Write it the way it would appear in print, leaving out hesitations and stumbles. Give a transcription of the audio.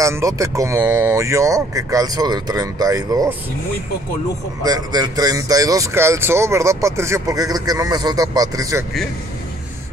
Grandote como yo, que calzo del 32. Y muy poco lujo para Del 32 calzo, ¿verdad, Patricio? ¿Por qué cree que no me suelta Patricio aquí?